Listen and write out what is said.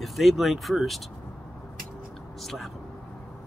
If they blink first, slap them.